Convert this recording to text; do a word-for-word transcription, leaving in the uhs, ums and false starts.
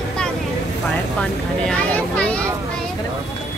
Fire पान खाने आए हैं हम लोग।